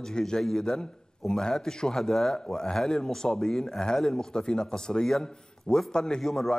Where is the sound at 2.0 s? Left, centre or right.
Centre.